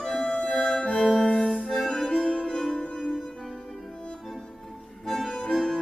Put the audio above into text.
(no speech)